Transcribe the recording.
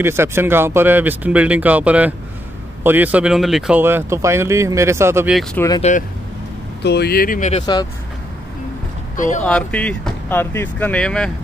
Reception कहाँ पर है, विस्टन बिल्डिंग कहाँ पर है, और ये सब इन्होंने लिखा हुआ है। तो फाइनली मेरे साथ अभी एक स्टूडेंट है, तो ये रही मेरे साथ, तो आरती इसका नेम है।